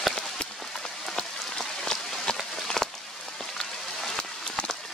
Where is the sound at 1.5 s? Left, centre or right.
Centre.